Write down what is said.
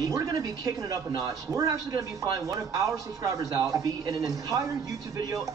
We're gonna be kicking it up a notch. We're actually gonna be flying one of our subscribers out to be in an entire YouTube video.